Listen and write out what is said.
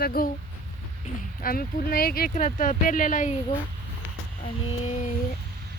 गहू आम्ही पूर्ण एक एकरात पेरलेला आहे गहू आणि.